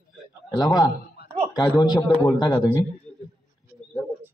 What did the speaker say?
लबा, काय दोन शब्द बोलता का तुम्ही?